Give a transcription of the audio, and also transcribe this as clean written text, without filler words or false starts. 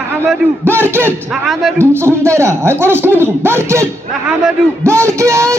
ንሓመዱ። በርጌድ ንሓመዱ። ድምፅኹም እንታይ ደኣ ኣይቆረስኩምን ዲኹም? በርጌድ ንሓመዱ። በርጌድ።